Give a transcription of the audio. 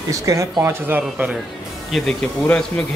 इसके हैं 5000 रुपये रेट। ये देखिए पूरा इसमें।